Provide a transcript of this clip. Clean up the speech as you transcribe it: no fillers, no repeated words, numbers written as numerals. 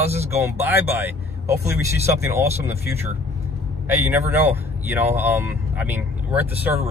Is going bye-bye. Hopefully we see something awesome in the future. Hey, you never know. You know, I mean, we're at the start of